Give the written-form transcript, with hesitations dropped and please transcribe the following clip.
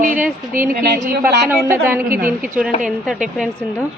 Clearance దీనికి ఈ పక్కన ఉన్న దానికి దీనికి చూడండి ఎంత డిఫరెన్స్ ఉందో.